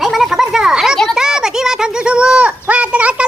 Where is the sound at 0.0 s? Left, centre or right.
Centre.